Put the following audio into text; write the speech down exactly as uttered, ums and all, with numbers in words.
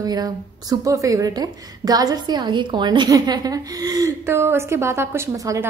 मेरा super favourite है, गाजर से आगे कौन है। तो उसके बाद आप कुछ मसाले।